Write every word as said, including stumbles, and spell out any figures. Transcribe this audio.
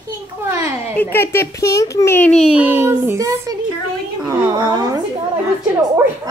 Pink one. We got the pink minis. Oh, Stephanie, thank you. Honest to God, I was gonna order.